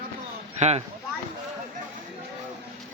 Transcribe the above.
হ্যাঁ।